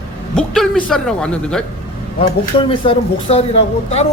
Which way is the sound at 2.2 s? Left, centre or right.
Centre.